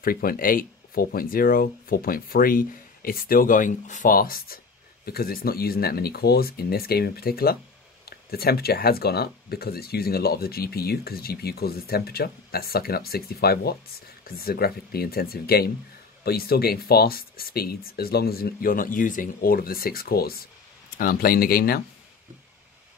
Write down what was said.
3.8, 4.0, 4.3. It's still going fast because it's not using that many cores in this game in particular. The temperature has gone up because it's using a lot of the GPU, because GPU causes temperature. That's sucking up 65 watts because it's a graphically intensive game. But you're still getting fast speeds as long as you're not using all of the 6 cores. And I'm playing the game now.